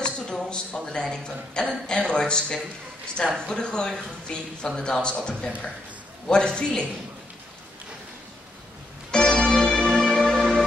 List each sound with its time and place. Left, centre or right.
0.0 s a sound: centre
0.9 s a man's voice: left
9.1 s music: left